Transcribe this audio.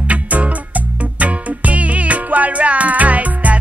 Equal rights, that's